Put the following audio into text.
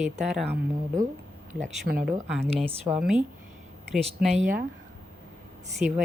సీతారాముడు, Lakshmanudu, Anjaneya Swamy, Krishnaiah, Shiva.